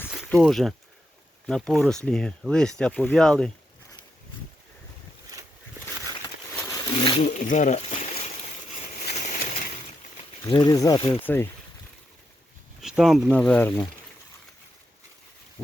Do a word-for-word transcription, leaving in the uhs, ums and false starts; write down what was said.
Теж на порослі листя пов'яли. Буду зараз вирізати цей штамб, наверно.